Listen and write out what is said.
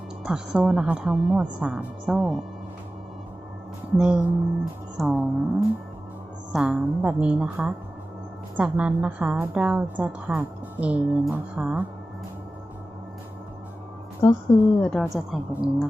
ถักโซ่นะคะ ทั้งหมด 3 โซ่ 1 2 3 แบบนี้นะคะ จากนั้นนะคะเราจะถัก A นะคะ ก็คือเราจะถักแบบนี้นะ